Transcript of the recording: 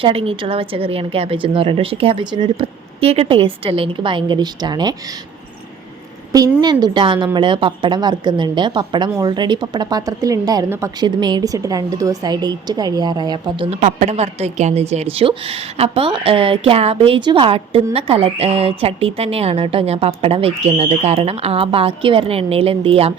അടങ്ങിയിട്ടുള്ള പച്ചക്കറിയാണ് ക്യാബേജ് എന്ന് പറയുന്നത്. പക്ഷേ ക്യാബേജിനൊരു പ്രത്യേക ടേസ്റ്റ് അല്ലേ, എനിക്ക് ഭയങ്കര ഇഷ്ടമാണ്. പിന്നെ എന്തുട്ടാ, നമ്മൾ പപ്പടം വറുക്കുന്നുണ്ട്. പപ്പടം ഓൾറെഡി പപ്പടപാത്രത്തിലുണ്ടായിരുന്നു, പക്ഷേ ഇത് മേടിച്ചിട്ട് 2 ദിവസമായി, ഡേറ്റ് കഴിയാറായി. അപ്പോൾ അതൊന്ന് പപ്പടം വറുത്ത് വെക്കാമെന്ന് വിചാരിച്ചു. അപ്പോൾ ക്യാബേജ് വാട്ടുന്ന ചട്ടി തന്നെയാണ് കേട്ടോ ഞാൻ പപ്പടം വെക്കുന്നത്. കാരണം ആ ബാക്കി വരുന്ന എണ്ണയിൽ എന്ത് ചെയ്യാം,